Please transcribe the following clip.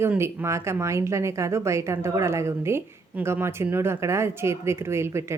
ఉంది. మా ఇంట్లోనే కాదు, బయట అంతా కూడా అలాగే ఉంది. ఇంకా మా చిన్నోడు అక్కడ చేతి దగ్గర వేలు పెట్టాడు.